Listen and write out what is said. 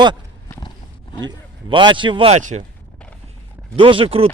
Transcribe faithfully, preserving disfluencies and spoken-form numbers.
Бачив, бачив. Дуже круто.